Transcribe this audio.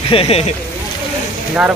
Ngar.